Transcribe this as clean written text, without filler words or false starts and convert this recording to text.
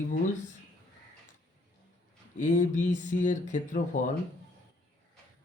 ত্রিভুজ ABC এর ক্ষেত্রফল।